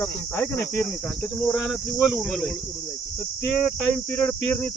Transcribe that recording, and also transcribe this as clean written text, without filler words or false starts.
तुमचा आहे का नाही पेरणीचा, आणि त्याच्यामुळे रानातली वल उडून जायची. उडून जायची. तर ते टाइम पिरियड पेरणीचा.